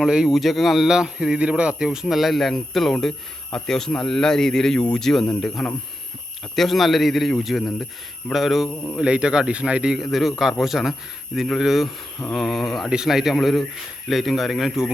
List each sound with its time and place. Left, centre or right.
0.0 s speech: centre
0.3 s speech: centre
0.9 s speech: centre
2.1 s speech: centre
8.7 s a man's voice: left
9.0 s speech: right
9.9 s a man's voice: centre